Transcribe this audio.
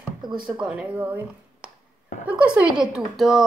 E questo qua è un errore. Per questo video è tutto.